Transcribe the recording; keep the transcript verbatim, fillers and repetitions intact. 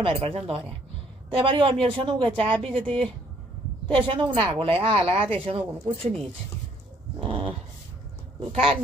मारे पर्छ नि त। त्यही भएर यो मेरो सानो चाबी जति त्यो सानो नागोलाई आला त्यो सानो कुछ नहीं। खान।